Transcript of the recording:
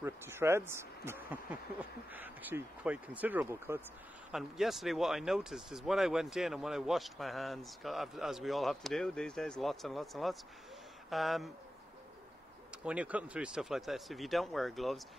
Ripped to shreds. Actually quite considerable cuts. And yesterday what I noticed is when I went in and when I washed my hands, as we all have to do these days, lots and lots and lots, when you're cutting through stuff like this, if you don't wear gloves,